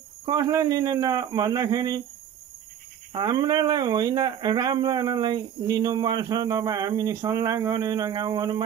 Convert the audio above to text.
कसलाई दिने त भन्दाखेरि हाम्रालाई होइन, रामलालाई दिनुपर्छ। तब हामीले सल्लाह गरेर गाउँहरूमा।